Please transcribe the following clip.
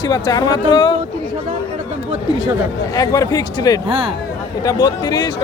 বাচ্চা আর মাত্র 34,000, এটার দাম 32,000। একবার ফিক্সড রেট। হ্যাঁ। এটা 32।